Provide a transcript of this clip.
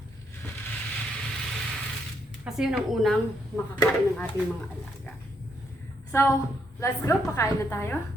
Kasi yun ang unang makakain ng ating mga alaga. So, let's go. Pakain na tayo.